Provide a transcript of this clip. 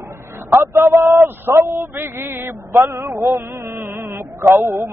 اتواصوا به بل هم قوم۔